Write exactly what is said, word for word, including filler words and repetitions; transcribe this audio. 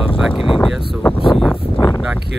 Back in India, so she have been back here.